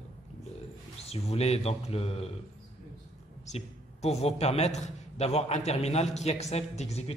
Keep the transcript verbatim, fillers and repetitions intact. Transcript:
le- si vous voulez, donc le, c'est pour vous permettre d'avoir un terminal qui accepte d'exécuter.